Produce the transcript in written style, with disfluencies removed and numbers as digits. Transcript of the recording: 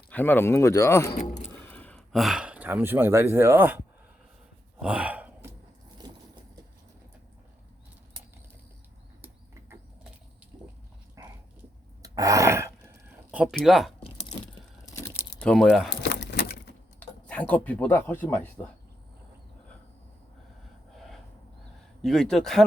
할 말 없는 거죠. 아, 잠시만 기다리세요. 커피가 저 뭐야 산커피보다 훨씬 맛있어. 이거 있죠?